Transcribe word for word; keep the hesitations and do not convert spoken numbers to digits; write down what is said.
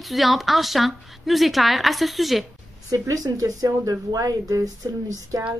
Étudiante en chant, nous éclaire à ce sujet. C'est plus une question de voix et de style musical.